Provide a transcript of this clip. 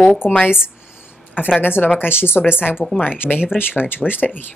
Pouco, mas a fragrância do abacaxi sobressai um pouco mais. Bem refrescante, gostei.